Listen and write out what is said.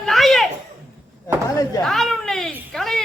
நாயே, நான் உன்னை கலையை.